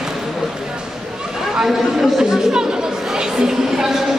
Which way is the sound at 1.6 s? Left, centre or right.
Centre.